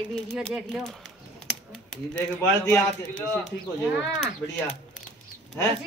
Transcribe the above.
Video देख लो। ये देख, बाल दिया हाथ, इसे ठीक हो जाएगा। हाँ। बढ़िया है।